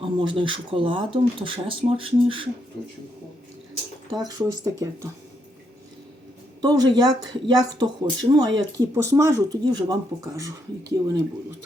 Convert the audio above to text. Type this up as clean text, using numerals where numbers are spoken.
А можна і шоколадом, то ще смачніше. Хто чим хоче. Так, щось таке то. То вже як хто хоче. Ну, а які посмажу, тоді вже вам покажу, які вони будуть.